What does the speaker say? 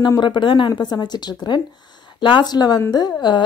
முறைப்படி தான் நான் இப்போ சமைச்சிட்ருக்கிறேன். லாஸ்ட்டில் வந்து